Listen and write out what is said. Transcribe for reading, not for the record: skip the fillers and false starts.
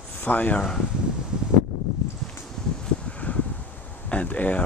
Fire and air.